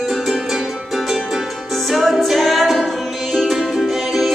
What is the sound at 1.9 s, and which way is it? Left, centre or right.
A capella, centre.